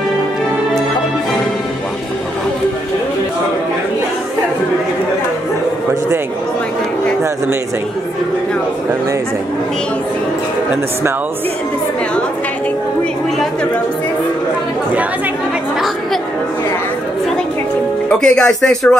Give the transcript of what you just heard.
What'd you think? Oh my goodness. That was amazing. No. Amazing. Amazing. And the smells? The smells. We love the roses. Yeah. That was my favorite smell. Yeah. It smells like kerosene. Okay guys, thanks for watching.